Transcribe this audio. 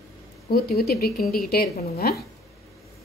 ஊற்றி ஊற்றி இப்படி கிண்டிக்கிட்டே இருக்கணுங்க.